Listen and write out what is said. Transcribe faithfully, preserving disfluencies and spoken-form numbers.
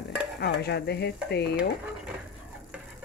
Ó, já derreteu.